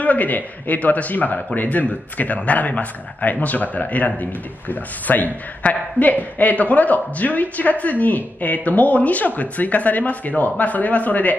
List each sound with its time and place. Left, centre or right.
0.0 s a man's voice: left